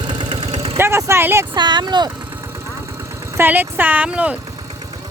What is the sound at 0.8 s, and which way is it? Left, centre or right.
Speech, right.